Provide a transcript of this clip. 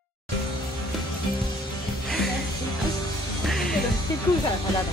食うからただの。